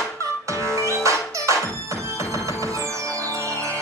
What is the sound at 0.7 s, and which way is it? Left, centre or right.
Music, right.